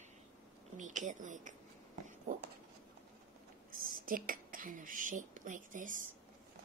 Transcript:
Make it like, oh, stick kind of shape like this.